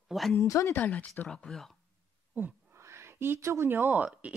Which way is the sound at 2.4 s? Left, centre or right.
Right.